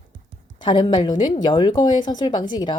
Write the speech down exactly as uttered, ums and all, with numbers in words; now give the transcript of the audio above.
다른 말로는 열거의 서술 방식이라.